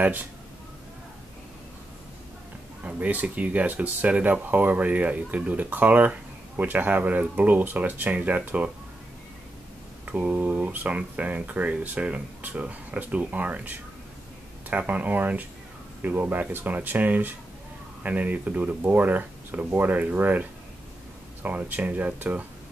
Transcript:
Badge. And basically, you guys could set it up however you got. You could do the color, which I have it as blue, so let's change that to something crazy. So let's do orange. Tap on orange, you go back, it's going to change. And then you could do the border. So the border is red, so I want to change that to